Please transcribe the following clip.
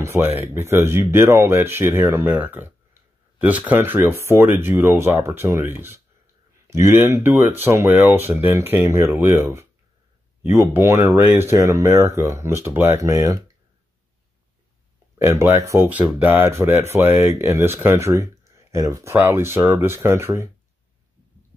Flag, because you did all that shit here in America. This country afforded you those opportunities. You didn't do it somewhere else and then came here to live. You were born and raised here in America, Mr. Black Man. And black folks have died for that flag in this country and have proudly served this country.